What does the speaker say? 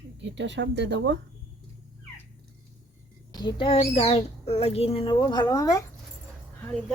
ঘিটা সব দিয়ে দেবো। ঘিটার গায়ে লাগিয়ে নেবো ভালোভাবে। হাঁড়ির।